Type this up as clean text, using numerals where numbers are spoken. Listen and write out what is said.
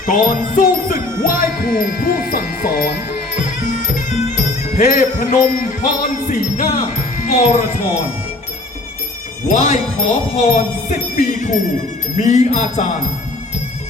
ก่อนสู้ศึกไหว้ครูผู้สั่งสอน เทพพนมพรสีหน้าอรชร ไหว้ขอพรศิษย์ปีครูมีอาจารย์